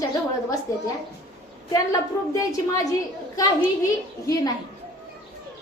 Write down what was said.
ढवळत बसते त्या, त्यांना प्रूफ द्यायची माझी काहीही ही नाही.